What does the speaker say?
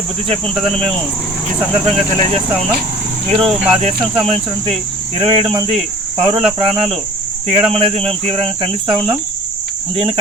బుద్ధి చెప్పి ఉంటుందని మేము ఈ సందర్భంగా తెలియజేస్తూ ఉన్నాం. మీరు మా దేశానికి సంబంధించినటువంటి 27 మంది పౌరుల ప్రాణాలు తీయడం అనేది మేము తీవ్రంగా ఖండిస్తూ ఉన్నాం. దీన్ని.